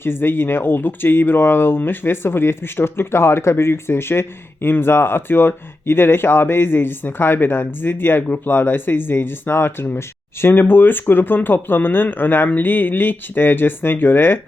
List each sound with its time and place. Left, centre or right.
0.0 s speech: left